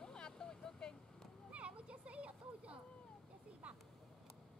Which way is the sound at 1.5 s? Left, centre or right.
Right.